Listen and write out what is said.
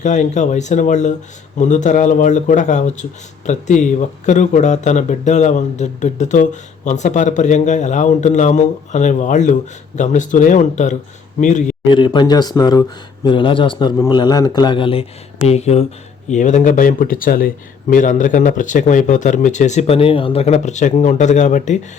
ఇంకా ఇంకా వయసైన వాళ్ళు, ముందు తరాల వాళ్ళు కూడా కావచ్చు. ప్రతి ఒక్కరూ కూడా తన బిడ్డతో వంశపారపర్యంగా ఎలా ఉంటున్నాము అనే వాళ్ళు గమనిస్తూనే ఉంటారు. మీరు ఏ పని చేస్తున్నారు, మీరు ఎలా చేస్తున్నారు, మిమ్మల్ని ఎలా వెనక్కి, మీకు ఏ విధంగా భయం పుట్టించాలి, మీరు అందరికన్నా ప్రత్యేకం అయిపోతారు, మీరు చేసే పని అందరికన్నా ప్రత్యేకంగా ఉంటుంది కాబట్టి.